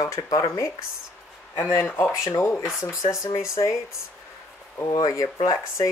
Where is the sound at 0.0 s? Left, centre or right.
Left.